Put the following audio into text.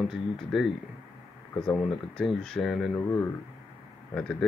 To you today because I want to continue sharing in the Word. And today